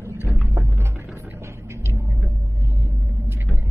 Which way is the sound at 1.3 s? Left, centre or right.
Right.